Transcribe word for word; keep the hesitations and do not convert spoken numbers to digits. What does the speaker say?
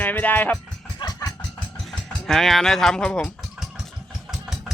ไม่ได้ครับ หางานให้ทำครับผม